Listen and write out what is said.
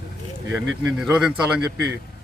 ఇవన్నిటిని నిరోధించాలని చెప్పి.